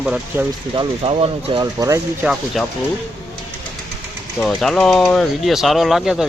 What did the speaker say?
28થી ચાલુ થવાનું છે. હાલ ભરાઈ ગયું છે આખું છાપરું. તો ચાલો, હવે વિડીયો સારો લાગે તો.